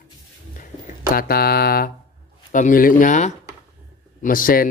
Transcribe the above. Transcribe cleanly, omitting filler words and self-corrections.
Kata pemiliknya, mesin.